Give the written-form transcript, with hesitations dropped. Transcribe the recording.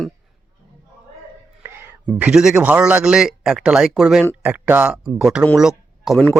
Video দেখে ভালো লাগলে একটা লাইক করবেন, একটা গঠনমূলক কমেন্ট।